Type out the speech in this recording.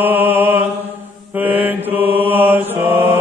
Pentru aceasta.